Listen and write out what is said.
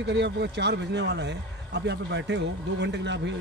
करीब आपको 4 बजने वाला है, आप यहाँ पे बैठे हो 2 घंटे के लिए आप।